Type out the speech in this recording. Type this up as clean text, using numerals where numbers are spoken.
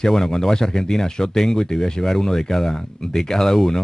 Bueno, cuando vaya a Argentina yo tengo y te voy a llevar uno de cada uno.